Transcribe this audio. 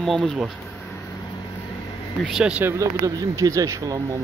Var. Yüksək səviyyədə bu da bizim gecə işıqlanmamız.